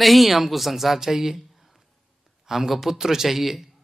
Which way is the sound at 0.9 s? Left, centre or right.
Centre.